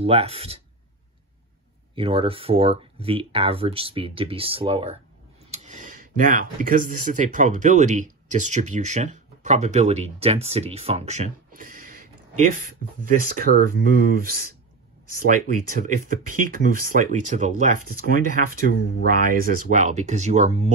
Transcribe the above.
Left in order for the average speed to be slower. Now, because this is a probability distribution, probability density function, if this curve moves slightly to, if the peak moves slightly to the left, it's going to have to rise as well because you are